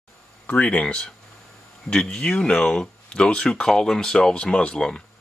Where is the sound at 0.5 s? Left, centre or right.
Left.